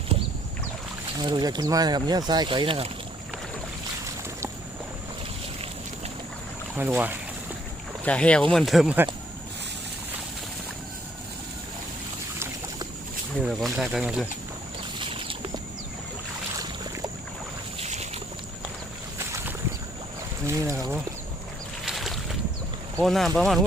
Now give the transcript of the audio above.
ไม่รู้จะกินไม้นะครับเนี่ยทรายไก่นะครับ ไม่รู้ว่า จะแห้วเหมือนเดิมไหม นี่เดี๋ยวผมทรายไก่มาคือ นี่นะครับผม โอ้น้ำประมาณ